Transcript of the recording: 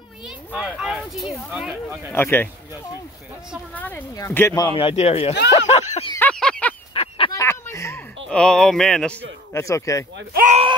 All right, I want you. Okay. Okay. What's going on in here? Get mommy, I dare you. No! Oh man, that's okay. Oh!